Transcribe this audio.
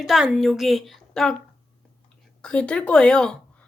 일단 여기 딱 그게 뜰 거예요.